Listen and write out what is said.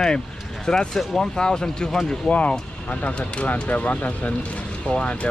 Name. So that's at 1,200. Wow. 1,200, 1,400.